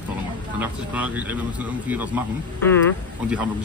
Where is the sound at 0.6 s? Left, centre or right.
Centre.